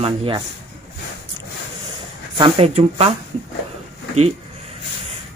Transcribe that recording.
Hias. Sampai jumpa di.